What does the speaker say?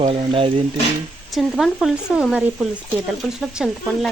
అదేంటి? చింతపండు పులుసు. మరి పులుసు పీతల పులుసులో చింతపండు.